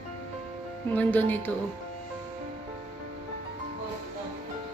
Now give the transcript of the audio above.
Ang ganda nito, oh.